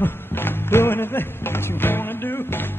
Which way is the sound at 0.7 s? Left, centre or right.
Left.